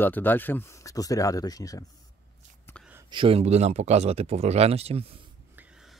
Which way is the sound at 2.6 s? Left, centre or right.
Centre.